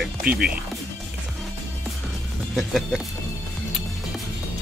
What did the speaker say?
PB.